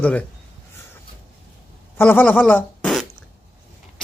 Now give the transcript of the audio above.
ধরে। ফালা ফালা ফালা।